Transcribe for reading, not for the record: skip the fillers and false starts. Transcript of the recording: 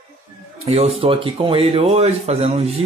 E eu estou aqui com ele hoje, fazendo um giro.